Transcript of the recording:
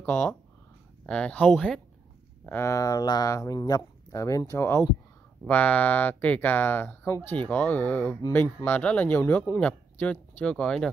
Có hầu hết là mình nhập ở bên châu Âu, và kể cả không chỉ có ở mình mà rất là nhiều nước cũng nhập, chưa có ấy được.